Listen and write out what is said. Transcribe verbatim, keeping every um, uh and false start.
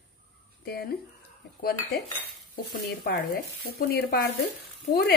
ತೇನು ಒಂತೆ ಉಪ್ಪು ನೀರು ಪಾಡುವೆ. ಉಪ್ಪು ನೀರು ಪಾಡ್ದು ಪೂರ.